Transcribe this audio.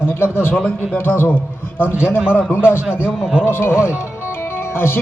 અને એટલા બધા સોલંકી બેઠા છો અને જેને મારા ડુંડાસના દેવનો ભરોસો હોય આ.